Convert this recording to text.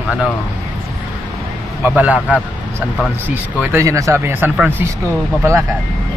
Ano, Mabalacat, San Francisco. Ito yung sinasabi niya, San Francisco, Mabalacat.